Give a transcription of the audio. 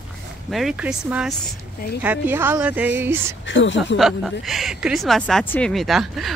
Merry Christmas. Happy Holidays. 크리스마스 아침입니다.